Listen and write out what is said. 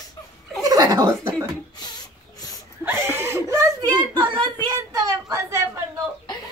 Lo siento, me pasé, perdón.